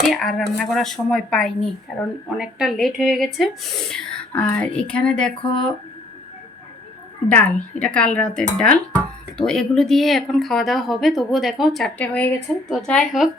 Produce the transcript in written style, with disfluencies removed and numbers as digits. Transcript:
আর রান্না করার সময় পাইনি, কারণ অনেকটা লেট হয়ে গেছে। আর এখানে দেখো ডাল, এটা কাল রাতের ডাল। তো এগুলো দিয়ে এখন খাওয়া দাওয়া হবে। তবুও দেখো 4টে হয়ে গেছে। তো যাই হোক।